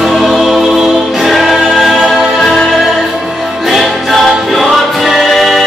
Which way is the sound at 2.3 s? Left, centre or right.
Centre.